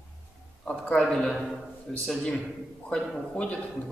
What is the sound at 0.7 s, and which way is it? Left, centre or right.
Speech, centre.